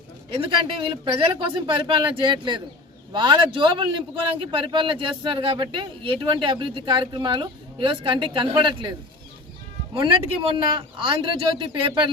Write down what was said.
ఎందుకంటే వీళ్ళు ప్రజల కోసం పరిపాలన చేయట్లేదు, వాళ్ళ జోబులు నింపుకోవడానికి పరిపాలన చేస్తున్నారు. కాబట్టి ఎటువంటి అభివృద్ధి కార్యక్రమాలు ఈరోజు కంటికి కనపడట్లేదు. మొన్నటికి మొన్న ఆంధ్రజ్యోతి పేపర్.